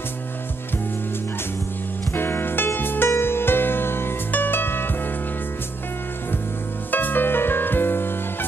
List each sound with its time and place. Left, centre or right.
2.1 s music: left
6.9 s music: left